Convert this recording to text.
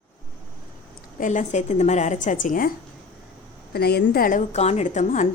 எல்லாம் சேர்த்து இந்த மாதிரி அரைச்சாச்சுங்க. இப்போ நான் எந்த அளவு கார்ன் எடுத்தோமோ அந்த